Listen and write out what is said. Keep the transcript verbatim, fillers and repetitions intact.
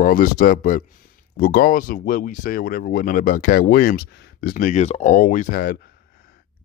All this stuff. But regardless of what we say or whatever, whatnot about Katt Williams, this nigga has always had